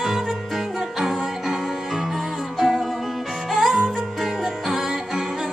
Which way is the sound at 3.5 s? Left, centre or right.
Centre.